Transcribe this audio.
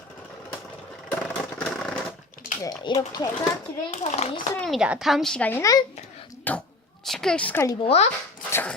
네, 이렇게 해서 드레인 사군이 승리입니다. 다음 시간에는 또 지크 엑스칼리버와.